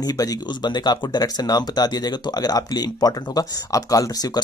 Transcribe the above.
नहीं बजेगी, उस बंदे का आपको डायरेक्ट से नाम बता दिया जाएगा। तो अगर आपके लिए इंपॉर्टेंट होगा आप कॉल रिसीव कर।